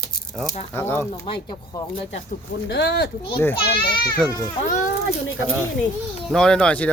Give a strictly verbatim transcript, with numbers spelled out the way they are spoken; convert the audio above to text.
เอา จะ หักเอา หน่อไม้เจ้าของเลยจากทุกคนเด้อทุกคน นี่ สะออนเด้อ เครื่องคน อ๋ออยู่นี่ก็มีนี่ นอนหน่อยๆสิ.